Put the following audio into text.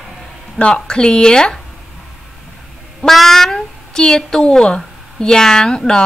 ដកឃ្លាបានជាតួយ៉ាងដ៏